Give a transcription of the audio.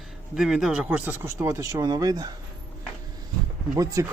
Дим іде, вже хочеться скуштувати, що воно вийде. Бо цікаво.